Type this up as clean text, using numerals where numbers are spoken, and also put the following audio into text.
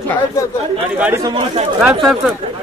गाडी समोर. साहेब, साहेब, साहेब.